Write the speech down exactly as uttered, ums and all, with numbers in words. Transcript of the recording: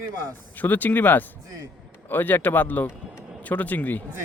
মাছ। শুধু চিংড়ি মাছ? জি। ওই যে একটা বাদলো ছোট চিংড়ি। জি।